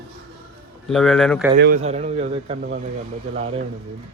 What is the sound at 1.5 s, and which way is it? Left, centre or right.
A man's voice, right.